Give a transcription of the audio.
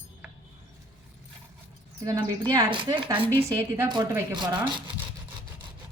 இதை நம்ம இப்படியே அறுத்து தண்டி சேர்த்து தான் போட்டு வைக்க போகிறோம்.